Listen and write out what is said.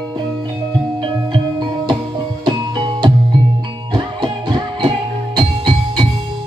(no speech)